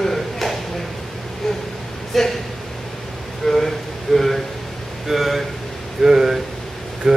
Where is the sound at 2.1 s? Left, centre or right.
Centre.